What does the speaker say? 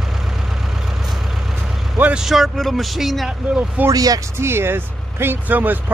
What a sharp little machine that little 40XT is. Paint's almost